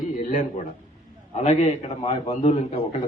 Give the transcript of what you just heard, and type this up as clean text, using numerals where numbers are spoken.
వెళ్ళాను కూడా. అలాగే ఇక్కడ మా బంధువులు ఇంకా ఒకళ్ళు.